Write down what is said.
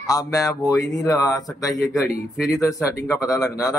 अब मैं वो ही नहीं लगा सकता ये घड़ी, फिर ही तो सेटिंग का पता लगना था।